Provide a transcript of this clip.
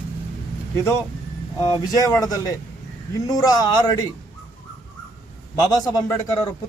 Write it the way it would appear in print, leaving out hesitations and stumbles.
ಇದು ವಿಜಯವಾಡದಲ್ಲಿ 206 ಅಡಿ ಬಾಬಾ ಸಾಹೇಬ್ ಅಂಬೇಡ್ಕರ್ ಅವರ.